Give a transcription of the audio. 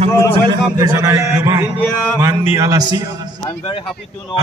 Welcome to जानाय गोबां India. माननि आलासि। I'm very happy to know.